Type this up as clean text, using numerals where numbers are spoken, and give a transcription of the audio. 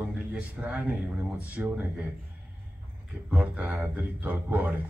Con degli estranei un'emozione che porta dritto al cuore.